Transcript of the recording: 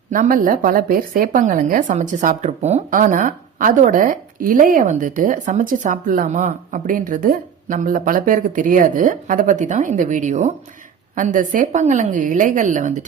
நம்மள பல பேர் சேப்பங்கிழங்க சமைச்சு சாப்பிட்ருப்போம். ஆனா அதோட இலைய வந்துட்டு சமைச்சு சாப்பிடலாமா அப்படின்றது நம்மள பல பேருக்கு தெரியாது. அதை பத்தி தான் இந்த வீடியோ. அந்த சேப்பங்கிழங்கு இலைகள்ல வந்துட்டு